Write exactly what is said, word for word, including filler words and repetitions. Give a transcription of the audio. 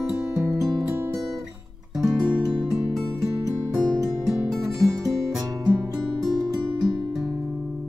(no speech)